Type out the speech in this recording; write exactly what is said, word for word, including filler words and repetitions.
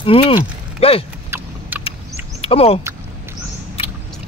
Mm, guys. Kamo.